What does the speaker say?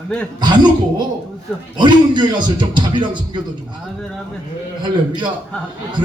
나누고 어려운 교회 가서 좀 자비랑 선교도 좀 하고. 할렐루야.